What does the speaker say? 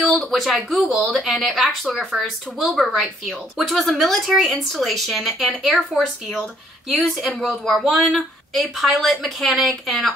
Which I googled, and it actually refers to Wilbur Wright Field, which was a military installation and Air Force field used in World War I. A pilot, mechanic, and